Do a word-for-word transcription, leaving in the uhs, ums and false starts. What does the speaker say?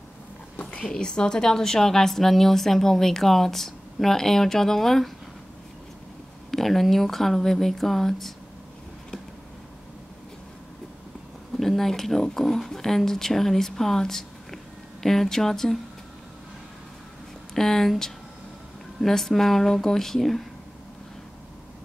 Okay, so today I want to show you guys the new sample we got, the Air Jordan one, and the new colorway we got, the Nike logo, and check this part, Air Jordan, and the smile logo here.